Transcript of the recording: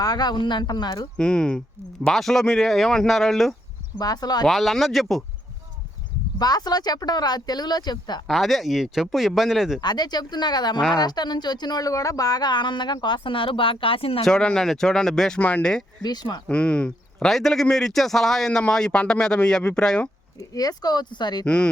బాగా ఉందంటున్నారు. భాషలో మీరు ఏమంటున్నారు వాళ్ళు? భాషలో వాళ్ళు అన్నది చెప్పు. భాషలో చెప్పడం రాదు, తెలుగులో చెప్తా. అదే చెప్పు, ఇబ్బంది లేదు. అదే చెప్తున్నా కదా, మహారాష్ట్ర నుంచి వచ్చిన వాళ్ళు కూడా బాగా ఆనందంగా కోస్తున్నారు, బాగా కాసింది. చూడండి అండి, చూడండి భీష్మ అండి. భీష్మ. రైతులకి మీరు ఇచ్చే సలహా ఏందమ్మా ఈ పంట మీద మీ అభిప్రాయం? వేసుకోవచ్చు సార్.